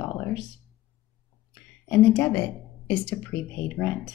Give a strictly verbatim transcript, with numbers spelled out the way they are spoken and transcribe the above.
dollars, and the debit is to prepaid rent.